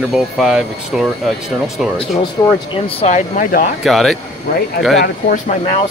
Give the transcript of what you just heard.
Thunderbolt 5 external storage. External storage inside my dock. Got it. Right? I've got, of course, my mouse.